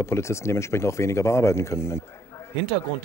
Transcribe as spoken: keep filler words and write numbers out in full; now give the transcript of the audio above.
Polizisten dementsprechend auch weniger bearbeiten können. Hintergrund.